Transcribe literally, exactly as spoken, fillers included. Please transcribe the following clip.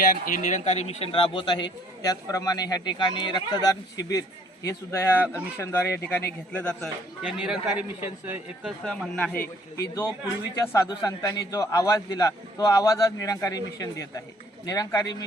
हे निरंकारी मिशन राबवत आहे. त्याचप्रमाणे ह्या ठिकाणी रक्तदान शिबिर हे सुद्धा या मिशनद्वारे या ठिकाणी घेतलं जातं. या निरंकारी मिशनचं एकच म्हणणं आहे की जो पूर्वीच्या साधू संतांनी जो आवाज दिला, तो आवाज आज निरंकारी मिशन देत आहे. निरंकारी.